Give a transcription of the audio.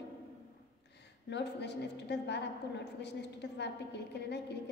Notification status bar, आपको notification status bar पे click कर लेना है। क्लिक।